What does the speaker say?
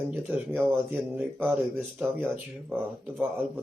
Będzie też miała z jednej pary wystawiać chyba dwa albo